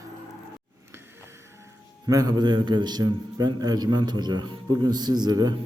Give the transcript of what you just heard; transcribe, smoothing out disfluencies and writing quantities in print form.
Merhaba değerli kardeşlerim, ben Ercüment Hoca. Bugün sizlere